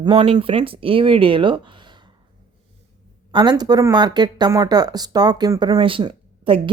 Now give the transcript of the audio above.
Good morning friends, ఈ వీడియోలో Anantapuram market టమాటా stock information తగ్గి.